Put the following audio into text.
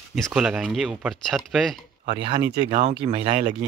इसको लगाएंगे ऊपर छत पे। और यहाँ नीचे गांव की महिलाएं लगी।